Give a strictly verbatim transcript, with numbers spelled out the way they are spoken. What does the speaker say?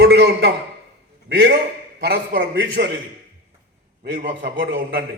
సపోర్ట్గా ఉంటాం. మీరు పరస్పరం మ్యూచువల్ ఇది. మీరు మాకు సపోర్ట్గా ఉండండి.